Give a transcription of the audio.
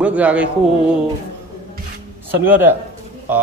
Bước ra cái khu sân ướt ạ.